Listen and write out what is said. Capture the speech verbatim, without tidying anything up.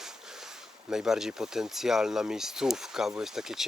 Najbardziej potencjalna miejscówka, bo jest takie